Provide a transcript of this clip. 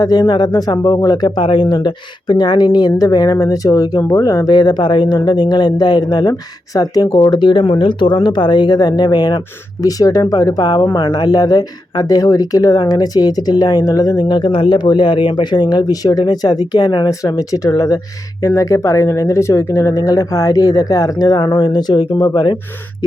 അദ്ദേഹം നടന്ന സംഭവങ്ങളൊക്കെ പറയുന്നുണ്ട്. ഇപ്പം ഞാൻ ഇനി എന്ത് വേണമെന്ന് ചോദിക്കുമ്പോൾ വേദ പറയുന്നുണ്ട്, നിങ്ങൾ എന്തായിരുന്നാലും സത്യം കോടതിയുടെ മുന്നിൽ തുറന്നു പറയുക തന്നെ വേണം. വിശ്വേട്ടൻ ഒരു പാവമാണ്, അല്ലാതെ അദ്ദേഹം ഒരിക്കലും അതങ്ങനെ ചെയ്തിട്ടില്ല എന്നുള്ളത് നിങ്ങൾക്ക് നല്ല പോലെ അറിയാം. പക്ഷേ നിങ്ങൾ വിശ്വേട്ടനെ ചതിക്കാനാണ് ശ്രമിച്ചിട്ടുള്ളത് എന്നൊക്കെ പറയുന്നുണ്ട്. എന്നിട്ട് ചോദിക്കുന്നുണ്ട്, നിങ്ങളുടെ ഭാര്യ ഇതൊക്കെ അറിഞ്ഞതാണോ എന്ന് ചോദിക്കുമ്പോൾ പറയും,